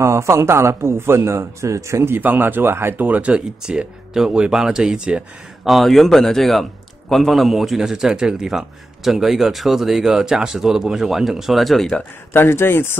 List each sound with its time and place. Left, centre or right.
0.0 s speech: right
2.1 s speech: right
5.7 s a man's voice: centre
12.3 s speech: left